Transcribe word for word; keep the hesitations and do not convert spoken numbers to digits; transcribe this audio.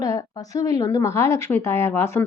பசுவில் வந்து மகாலட்சுமி தாயார் வாசம்.